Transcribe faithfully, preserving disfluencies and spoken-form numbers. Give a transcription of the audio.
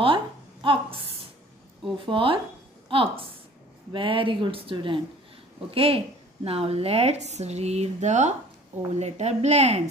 Ox. O for ox. Very good student. Okay, now let's read the O letter blends.